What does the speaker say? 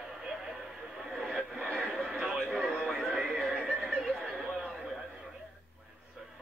School always be here.